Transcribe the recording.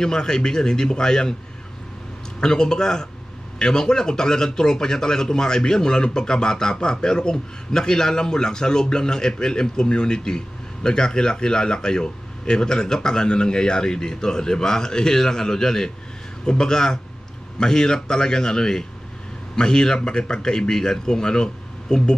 Yung mga kaibigan, hindi mo kayang, ano kumbaga, ewan ko lang kung talagang tropa niya talaga itong mga kaibigan mula nung pagkabata pa. Pero kung nakilala mo lang sa loob lang ng FLM community, nagkakilala kayo, eh talaga pag ano nangyayari dito, di ba? Eh, lang ano dyan eh. Kumbaga, mahirap talagang ano eh, mahirap makipagkaibigan kung ano, kung